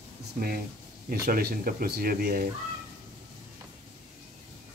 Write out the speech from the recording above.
इसमें इंस्टॉलेशन का प्रोसीजर दिया है।